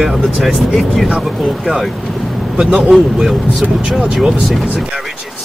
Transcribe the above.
Out on the test if you have a Ford Go, but not all will. Some will charge you, obviously, if it's a garage, it's